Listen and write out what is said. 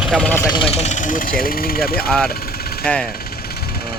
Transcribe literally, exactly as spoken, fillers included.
একটা মাস এখন একদম পুরো চ্যালেঞ্জিং যাবে। আর হ্যাঁ।